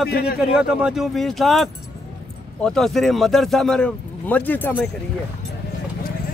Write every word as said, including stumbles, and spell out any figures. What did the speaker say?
Free करियो तो मजू बीस लाख वो तो श्री मदरसा में मस्जिद में करिए।